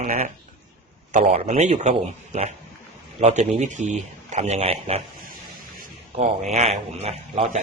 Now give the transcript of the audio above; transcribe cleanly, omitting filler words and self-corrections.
นะฮะ ตลอดมันไม่หยุดครับผมนะ เราจะมีวิธีทำยังไงนะ ก็ง่ายๆครับผมนะเราจะ